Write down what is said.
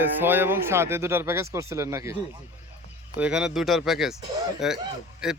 6 এবং 7 এই দুটার প্যাকেজ করছিলেন নাকি? তো এখানে দুটার প্যাকেজ, এই।